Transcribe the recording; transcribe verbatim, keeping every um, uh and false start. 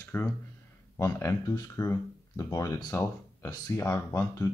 Screw, one M two screw, the board itself, a C R one two.